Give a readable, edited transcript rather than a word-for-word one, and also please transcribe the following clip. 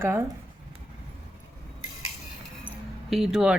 Heat water.